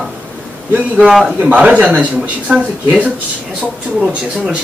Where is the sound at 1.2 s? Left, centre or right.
Right.